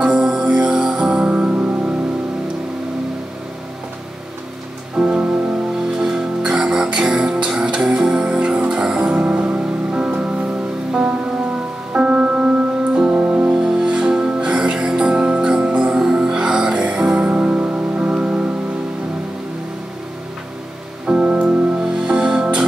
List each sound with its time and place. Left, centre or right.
0.0 s music: centre
4.9 s music: centre
11.9 s music: centre
13.2 s music: right
13.5 s music: centre
21.1 s music: right